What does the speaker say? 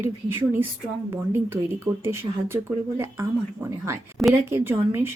ভীষণই strong bonding তৈরি করতে সাহায্য করে বলে আমার মনে হয়। মীরাকে জন্মের।